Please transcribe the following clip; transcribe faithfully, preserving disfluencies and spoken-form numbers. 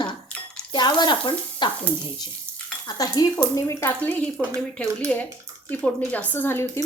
त्यावर आपण टाकून घ्यायची. आता ही फोडणी मी टाकली, ही फोडणी मी ठेवली आहे, ती फोडणी जास्त झाली होती.